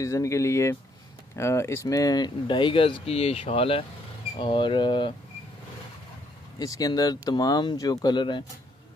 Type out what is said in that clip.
Season के लिए। इसमें 2.5 गज़ की ये शाल है और इसके अंदर तमाम जो कलर हैं।